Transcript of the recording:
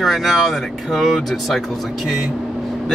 Right now, then it codes, it cycles the key.